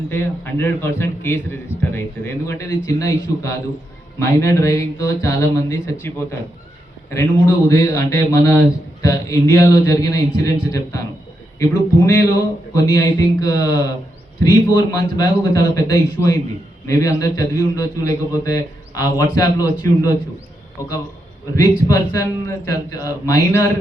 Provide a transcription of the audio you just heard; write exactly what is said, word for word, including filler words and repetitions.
అంటే hundred percent case register అవుతుంది. ఎందుకంటే ఇది చిన్న ఇష్యూ కాదు. మైనర్ డ్రైవింగ్తో చాలా మంది చచ్చిపోతారు. రెండు మూడు ఉదయ అంటే మన త- ఇండియాలో జరిగిన ఇన్సిడెంట్స్ చెప్తాను. ఇప్పుడు పూణేలో కొన్ని, I think three four months back ఒక చాలా పెద్ద ఇష్యూ అయింది. మేబీ అందరు చదివి ఉండొచ్చు, లేకపోతే ఆ వాట్సాప్లో వచ్చి ఉండొచ్చు. ఒక rich person minor.